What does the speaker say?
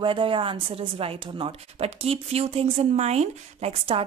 Whether your answer is right or not. But keep few things in mind, like start.